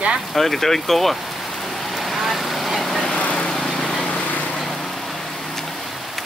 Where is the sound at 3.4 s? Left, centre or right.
Centre.